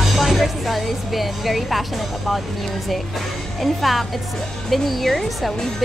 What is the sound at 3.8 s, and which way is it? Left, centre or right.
Speech, centre.